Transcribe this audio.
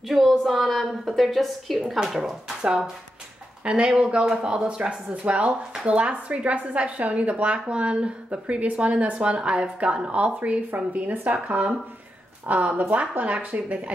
Jewels on them, but they're just cute and comfortable. So, and they will go with all those dresses as well. The last three dresses I've shown you, the black one, the previous one, and this one, I've gotten all three from Venus.com. The black one, actually, I